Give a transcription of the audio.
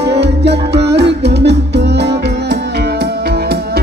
Ella cargamentada.